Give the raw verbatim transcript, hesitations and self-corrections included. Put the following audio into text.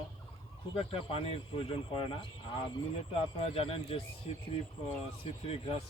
খুব একটা পানির প্রয়োজন পড়ে না। আর মিলেটটা আপনারা জানেন যে C three C three ঘাস।